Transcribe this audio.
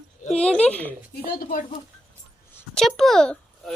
ఏది? ఇటు పట్టుకో. చెప్పు.